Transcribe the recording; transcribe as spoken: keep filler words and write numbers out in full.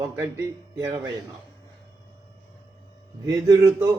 ఒకటి ఇరవై నాలుగు. వెదురుతో.